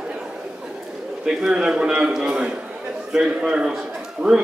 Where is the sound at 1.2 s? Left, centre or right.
Centre.